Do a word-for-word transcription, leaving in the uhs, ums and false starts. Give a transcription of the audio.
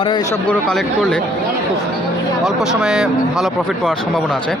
আর এইসব গরু কালেক্ট করলে খুব অল্প সময়ে ভালো প্রফিট পাওয়ার সম্ভাবনা আছে।